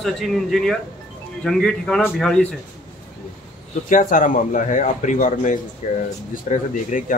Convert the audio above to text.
Sachin engineer, जंगी ठिकाना बिहाड़ी से। तो क्या सारा मामला है? आप परिवार में जिस तरह से देख रहे हैं, क्या?